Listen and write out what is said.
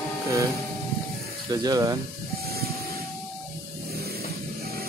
Oke, sudah jalan.